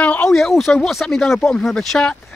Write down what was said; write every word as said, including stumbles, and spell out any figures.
Oh yeah, also WhatsApp me down the bottom if you want to have a chat.